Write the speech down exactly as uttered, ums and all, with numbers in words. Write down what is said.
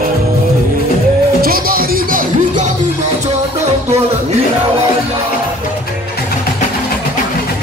Tó bá rí bẹ́ẹ̀, ìgbà mímọ́ tó dógò rẹ̀. Ìràwọ̀ yọ.